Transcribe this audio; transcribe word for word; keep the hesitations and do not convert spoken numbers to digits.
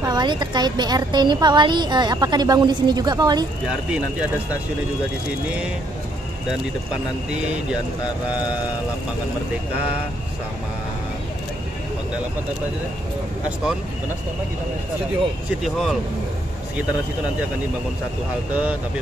Pak Wali, terkait B R T ini Pak Wali, eh, apakah dibangun di sini juga Pak Wali? B R T nanti ada stasiunnya juga di sini, dan di depan nanti di antara lapangan Merdeka sama hotel apa tadi aja? Aston, bukan Aston lagi namanya sekarang. City Hall. City Hall. Sekitar situ nanti akan dibangun satu halte, tapi